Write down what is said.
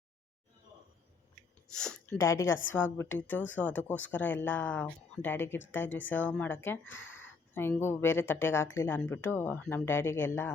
ಡ್ಯಾಡಿಗೆ ಹಸ್ವಾಗ್ಬಿಟ್ಟಿತ್ತು. So ಅದಕ್ಕೋಸ್ಕರ ಎಲ್ಲ ಡ್ಯಾಡಿಗೆ ಇಡ್ತಾಯಿದ್ವಿ serve ಮಾಡೋಕ್ಕೆ. ಹೆಂಗೂ ಬೇರೆ ತಟ್ಟೆಗೆ ಹಾಕಲಿಲ್ಲ ಅಂದ್ಬಿಟ್ಟು ನಮ್ಮ ಡ್ಯಾಡಿಗೆಲ್ಲ.